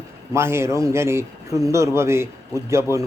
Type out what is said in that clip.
মাহে রমজানে সুন্দরভাবে উদযাপন।